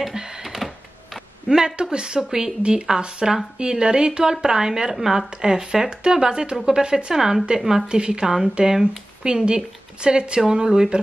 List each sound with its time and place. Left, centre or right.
0.4 s a sound: centre
1.5 s a woman's voice: centre
7.2 s a woman's voice: centre